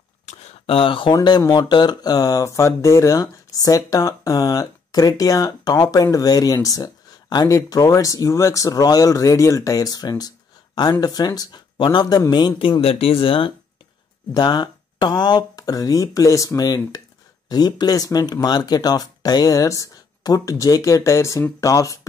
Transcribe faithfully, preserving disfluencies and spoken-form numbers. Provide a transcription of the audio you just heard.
uh, Hyundai Motor uh, for their uh, Creta, uh, Creta top end variants, and it provides U X Royal radial tires, friends. And friends, one of the main thing that is uh, the top replacement replacement market of tires put J K Tires in top.